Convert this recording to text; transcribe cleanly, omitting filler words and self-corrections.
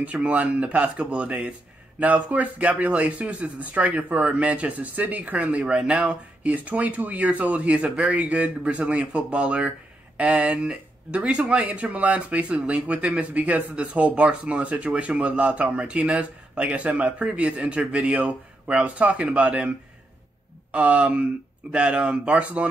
Inter Milan in the past couple of days. Now, of course, Gabriel Jesus is the striker for Manchester City currently right now. He is 22 years old. He is a very good Brazilian footballer. And the reason why Inter Milan is basically linked with him is because of this whole Barcelona situation with Lautaro Martinez. Like I said in my previous Inter video where I was talking about him, Barcelona